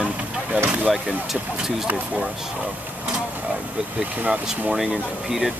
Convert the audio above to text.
That'll be like a typical Tuesday for us. So, but they came out this morning and competed.